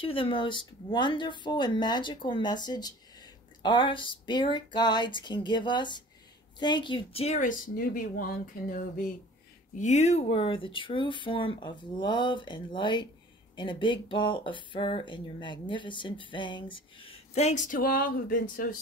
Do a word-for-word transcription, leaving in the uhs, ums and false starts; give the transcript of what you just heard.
To the most wonderful and magical message our spirit guides can give us. Thank you, dearest Newbie Wan Kenobi. You were the true form of love and light in a big ball of fur and your magnificent fangs. Thanks to all who've been so